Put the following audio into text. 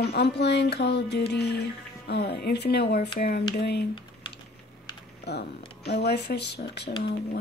I'm playing Call of Duty Infinite Warfare. I'm doing, my Wi-Fi sucks. I don't have